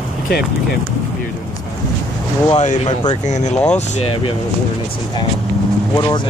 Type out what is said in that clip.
You can't be here during this time. Why am I breaking any laws? Yeah, we have an ordinance in town. What ordinance?